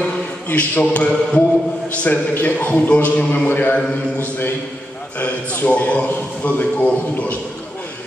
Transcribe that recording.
І щоб був все-таки художньо-меморіальний музей цього великого художника.